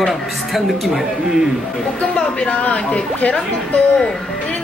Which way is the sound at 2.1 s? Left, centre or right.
Left.